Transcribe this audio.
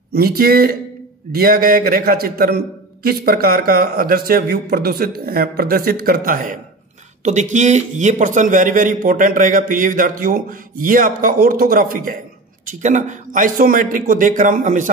नीचे दिया गया एक रेखा चित्र किस प्रकार का आदर्श व्यू प्रदर्शित करता है? तो देखिए ये प्रश्न very very important रहेगा प्रिय विद्यार्थियों। ये आपका ऑर्थोग्राफिक है, ठीक है ना। आइसोमेट्रिक को देखकर हम हमेशा